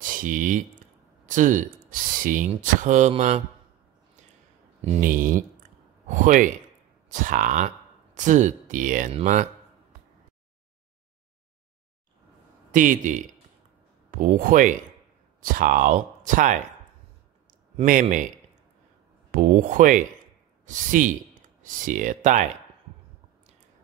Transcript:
骑自行车吗？你会查字典吗？弟弟不会炒菜，妹妹不会系鞋带。